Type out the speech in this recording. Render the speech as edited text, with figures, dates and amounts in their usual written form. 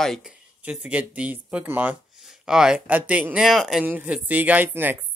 Like just to get these Pokemon. Alright, update now, and see you guys next.